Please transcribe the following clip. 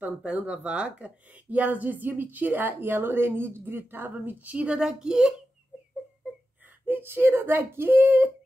Espantando a vaca, e elas diziam, me tira, e a Loreni gritava, me tira daqui, me tira daqui.